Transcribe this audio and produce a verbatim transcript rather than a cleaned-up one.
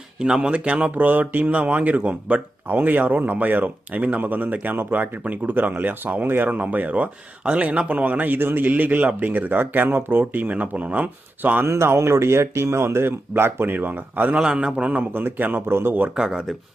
நம்ம வந்து Canva bro team தான் வாங்கியிருக்கோம். பட் அவங்க யாரோ நம்ம யாரோ, ஐ மீன் நமக்கு வந்து இந்த Canva bro activate பண்ணி கொடுக்குறாங்க இல்லையா? ஸோ அவங்க யாரோ நம்ம யாரோ. அதனால என்ன பண்ணுவாங்கன்னா, இது வந்து இல்லீகல் அப்படிங்கிறதுக்காக Canva bro team என்ன பண்ணுவோம்னா, ஸோ அந்த அவங்களுடைய டீமை வந்து பிளாக் பண்ணிடுவாங்க. அதனால என்ன பண்ணணும், நமக்கு வந்து கேன்வா ப்ரோ வந்து ஒர்க் ஆகாது.